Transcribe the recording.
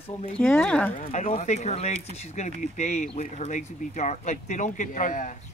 Yeah. I don't think her legs, if she's going to be a bay, her legs would be dark. Like, they don't get dark.